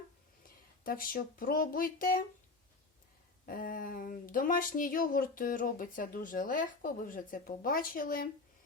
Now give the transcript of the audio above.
Так що пробуйте. Домашній йогурт робиться дуже легко, ви вже це побачили.